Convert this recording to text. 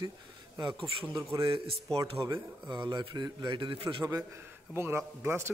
খুব সুন্দর করে স্পট হবে, লাইটে রিফ্রেশ হবে এবং গ্লাসটা।